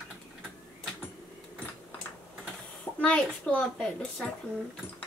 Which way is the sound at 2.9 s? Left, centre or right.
Centre.